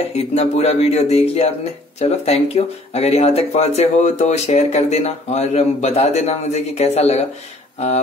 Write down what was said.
इतना पूरा वीडियो देख लिया आपने, चलो thank you. अगर यहाँ तक पहुंचे हो तो शेयर कर देना और बता देना मुझे कि कैसा लगा।